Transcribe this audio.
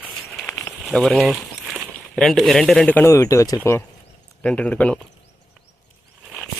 இதை பாருங்க, ரெண்டு ரெண்டு ரெண்டு கணுவு விட்டு வச்சுருக்கோங்க. ரெண்டு ரெண்டு கணு.